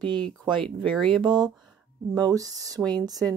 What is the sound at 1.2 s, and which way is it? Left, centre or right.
Speech, centre.